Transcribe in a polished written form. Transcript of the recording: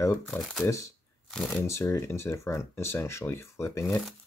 Out like this and insert it into the front, essentially flipping it.